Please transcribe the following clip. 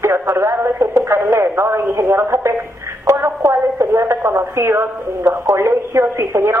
De otorgarles ese carnet, ¿no?, de ingenieros APEC, con los cuales serían reconocidos en los colegios y serían